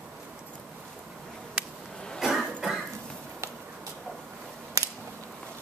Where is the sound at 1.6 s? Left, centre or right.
Centre.